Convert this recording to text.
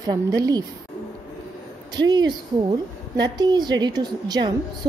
From the leaf. Tree is whole, nothing is ready to jump, so.